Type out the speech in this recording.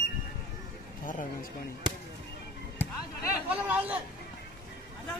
பாடுறா.